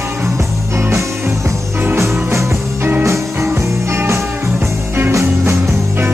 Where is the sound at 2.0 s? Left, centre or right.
Right.